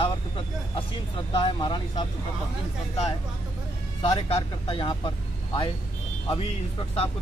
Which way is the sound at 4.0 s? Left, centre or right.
Left.